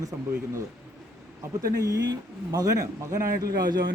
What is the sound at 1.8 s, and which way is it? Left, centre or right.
Speech, right.